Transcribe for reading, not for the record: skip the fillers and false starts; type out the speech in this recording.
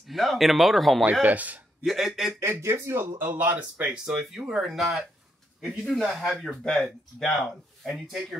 in a motorhome like this. Yeah, it gives you a lot of space. So if you do not have your bed down and you take your